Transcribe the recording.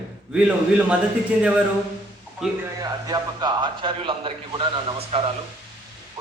వీళ్ళు మద్దతు ఇచ్చింది ఎవరు? ఉపాధ్యాయ, అధ్యాపక, ఆచార్యులందరికీ కూడా నా నమస్కారాలు.